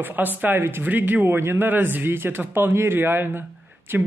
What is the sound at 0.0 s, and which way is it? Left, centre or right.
Speech, right.